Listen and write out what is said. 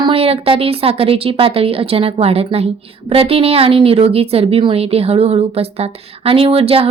त्यामुळे रक्तातील साखरेची पातळी अचानक वाढत नाही. प्रथिने आणि निरोगी चरबीमुळे ते हळूहळू पचतात आणि ऊर्जा.